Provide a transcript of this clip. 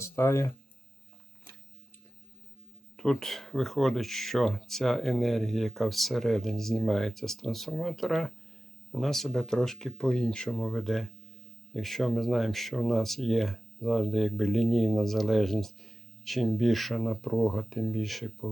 Зростає. Тут виходить, що ця енергія, яка всередині знімається з трансформатора, вона себе трошки по-іншому веде. Якщо ми знаємо, що у нас є завжди якби лінійна залежність, чим більша напруга, тим більше.